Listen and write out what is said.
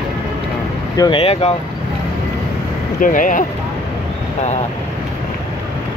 Chưa nghỉ hả con? Chưa nghỉ hả? À.